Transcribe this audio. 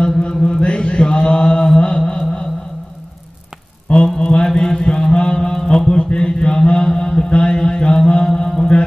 स्वाहा। ओम वायवे स्वाहा। ओम पुष्टे स्वाहा। शुद्धाय स्वाहा। ओम।